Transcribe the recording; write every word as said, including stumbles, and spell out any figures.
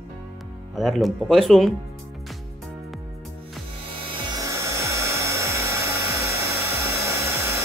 A darle un poco de zoom.